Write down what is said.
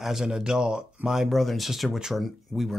As an adult, my brother and sister, we were